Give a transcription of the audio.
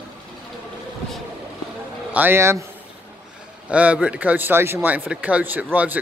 I am. We're at the coach station waiting for the coach that arrives at